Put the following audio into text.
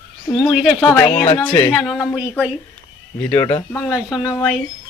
মুড়িতে সবাই কেমন লাগছে? না মুড়ি কই ভিডিওটা? বাংলাদেশ সবাই।